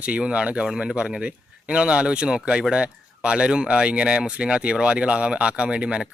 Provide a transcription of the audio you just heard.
ചെയ്യുമെന്നാണ് ഗവൺമെൻറ് പറഞ്ഞത്. നിങ്ങളൊന്ന് ആലോചിച്ച് നോക്കുക, ഇവിടെ പലരും ഇങ്ങനെ മുസ്ലിങ്ങളെ തീവ്രവാദികളാക്കാൻ വേണ്ടി.